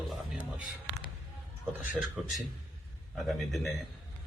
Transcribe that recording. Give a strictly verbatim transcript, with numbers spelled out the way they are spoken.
আমি আমার কথা শেষ করছি। আগামী দিনে।